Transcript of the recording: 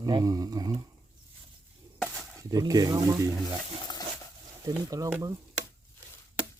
เอา สิได้แกงดีๆ หั่นละ ตัวนี้ก็ลองเบิ่ง